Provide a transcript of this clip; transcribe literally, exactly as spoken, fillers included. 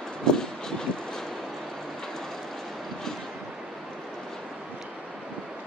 (no speech)